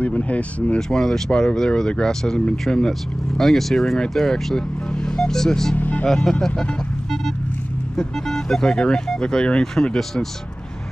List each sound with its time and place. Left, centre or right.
0.0 s speech: left
0.7 s speech: centre
5.8 s speech: left
7.9 s speech: centre